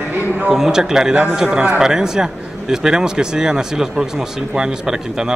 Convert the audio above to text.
Con mucha claridad, mucha transparencia, y esperemos que sigan así los próximos 5 años para Quintana.